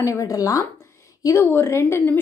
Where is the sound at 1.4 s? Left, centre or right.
Left.